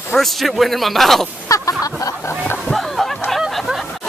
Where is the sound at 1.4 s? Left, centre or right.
Left.